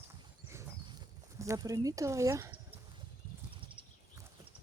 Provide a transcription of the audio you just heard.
Запримітила я.